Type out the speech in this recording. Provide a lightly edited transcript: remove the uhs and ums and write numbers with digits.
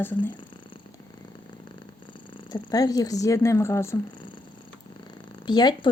Тепер їх з'єднуємо разом. 5.